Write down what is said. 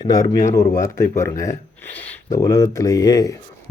என்ன அருமையான ஒரு வார்த்தை பாருங்கள். இந்த உலகத்திலேயே